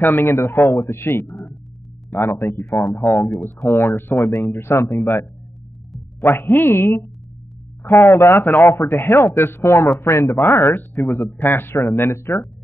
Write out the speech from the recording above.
Coming into the fold with the sheep. I don't think he farmed hogs. It was corn or soybeans or something, but well, he called up and offered to help this former friend of ours, who was a pastor and a minister.